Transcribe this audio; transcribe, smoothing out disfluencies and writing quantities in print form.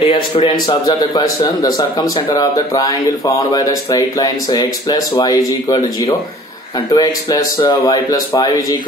Dear students, observe the question. The circumcenter of the triangle formed by the straight lines x plus y is equal to 0 and 2x plus y plus 5 is equal